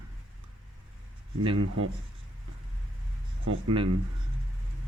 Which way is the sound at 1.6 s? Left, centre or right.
Right.